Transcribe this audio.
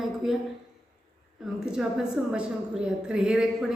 ऐकूया, मग त्याच्यावर आपण संभाषण करूया. तर हे रेकॉर्डिंग.